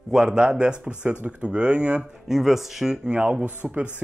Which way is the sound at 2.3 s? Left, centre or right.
Centre.